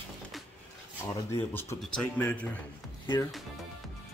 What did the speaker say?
All I did was put the tape measure here.